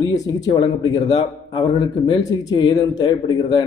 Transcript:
உரிய சிகிச்சை வழங்கப்படுகிறதா, அவர்களுக்கு மேல் சிகிச்சை ஏதேனும் தேவைப்படுகிறதா?